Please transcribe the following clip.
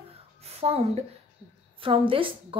formed from this.